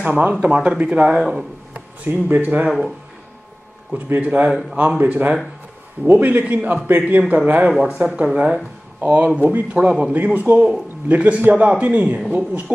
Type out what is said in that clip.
सामान, टमाटर बिक रहा है और सीम बेच रहा है, वो कुछ बेच रहा है, आम बेच रहा है, वो भी लेकिन अब पेटीएम कर रहा है, व्हाट्सएप कर रहा है, और वो भी थोड़ा बहुत, लेकिन उसको लिटरेसी ज़्यादा आती नहीं है, वो उसको।